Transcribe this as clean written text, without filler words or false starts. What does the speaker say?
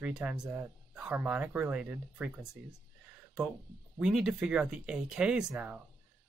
Three times that, harmonic related frequencies. But we need to figure out the AKs now.